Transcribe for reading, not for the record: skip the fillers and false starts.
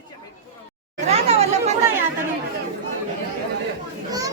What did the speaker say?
Radha Vallabh.